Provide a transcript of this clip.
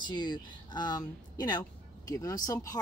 To, you know, give them some